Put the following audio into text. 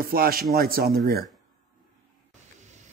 Flashing lights on the rear.